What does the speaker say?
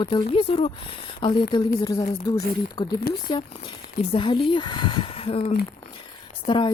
Телевізору, але я телевізор зараз дуже рідко дивлюся і взагалі стараюся.